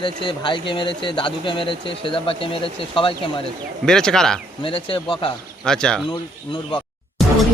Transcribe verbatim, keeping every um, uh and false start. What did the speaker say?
মেরেছে, ভাইকে মেরেছে, দাদুকে মেরেছে, সেজাব্বাকে মেরেছে, সবাইকে মেরেছে। মেরেছে কারা? মেরেছে বকা। আচ্ছা। নূর, নূর বকা।